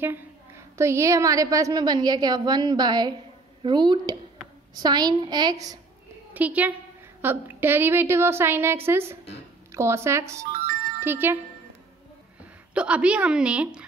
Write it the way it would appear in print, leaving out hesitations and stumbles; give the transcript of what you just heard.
है। तो ये हमारे पास में बन गया क्या, 1 by root sine x, ठीक है। अब derivative of sine x is cos x, ठीक है। तो अभी हमने